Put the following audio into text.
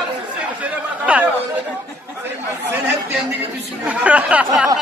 Sen hep kendini düşünüyorsun.